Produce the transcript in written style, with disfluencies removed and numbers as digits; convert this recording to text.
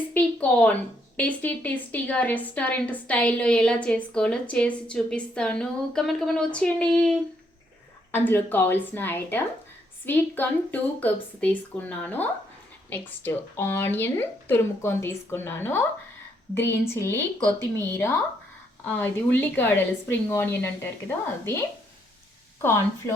Crispy corn tasty టేస్టీగా restaurant స్టైల్లో ఎలా చేసుకోవాలో చేసి చూపిస్తాను. కమన్ కమన్ వచ్చేయండి. అందులో కావాల్సిన item sweet corn 2 cups తీసుకున్నాను. నెక్స్ట్ ఆనియన్ తురుముకొని తీసుకున్నాను. గ్రీన్ చిల్లీ, కొత్తిమీర, ఇది ఉల్లికాడలు, స్ప్రింగ్ ఆనియన్ అంటారు కదా అది, కార్న్ఫ్లోర్.